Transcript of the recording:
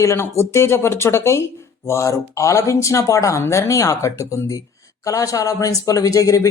ఉత్తేజపరచుటకై వారు ఆలపించిన పాట అందరినీ ఆకట్టుకుంది. కళాశాల ప్రిన్సిపల్ విజయగిరి.